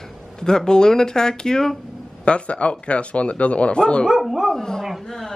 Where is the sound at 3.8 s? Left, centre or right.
Left.